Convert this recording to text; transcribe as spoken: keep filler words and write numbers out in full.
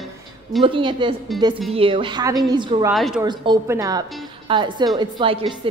Looking at this, this view, having these garage doors open up, uh, so it's like you're sitting.